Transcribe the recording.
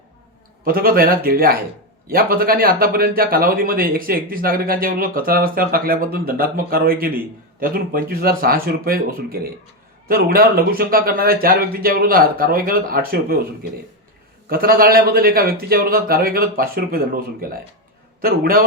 पथकं तैनात केलेली आहेत. या पथकाने आतापर्यंतच्या कालावधीमध्ये 131 नागरिकांच्या विरोधात कचरा रस्त्यावर टाकल्याबद्दल दंडात्मक कारवाई केली. त्यातून 25,600 रुपये वसूल केले. तर उघड्यावर लघुशंका करणाऱ्या चार व्यक्तींच्या विरोधात कारवाई करत 800 रुपये वसूल केले. कचरा जाळल्याबद्दल एका व्यक्तीच्या विरोधात कारवाई करत 500 रुपये दंड वसूल केला आहे. तर उघड्यावर